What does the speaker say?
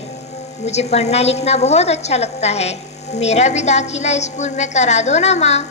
मुझे पढ़ना लिखना बहुत अच्छा लगता है। मेरा भी दाखिला स्कूल में करा दो ना माँ।